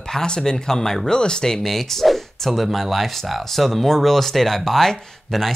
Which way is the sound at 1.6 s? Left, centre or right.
Centre.